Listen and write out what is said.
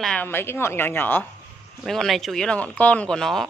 Là mấy cái ngọn nhỏ nhỏ. Mấy ngọn này chủ yếu là ngọn con của nó.